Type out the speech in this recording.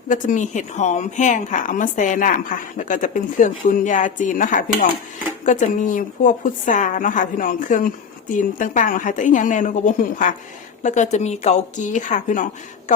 ก็จะมีเห็ดหอมแห้งค่ะ เอามาแช่น้ำค่ะ แล้วก็จะเป็นเครื่องตุนยาจีนนะคะ พี่น้องก็จะมีพวกพุทราเนาะค่ะพี่น้องเครื่องจีนต่างๆนะคะแต่อีกอย่างแน่หนูก็บ่ฮู้ค่ะ แล้วก็จะมีเกากี้ค่ะ พี่น้อง